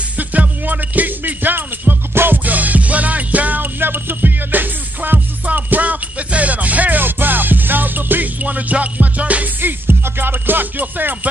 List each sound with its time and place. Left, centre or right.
0.2 s music: right
3.8 s music: right
9.6 s music: right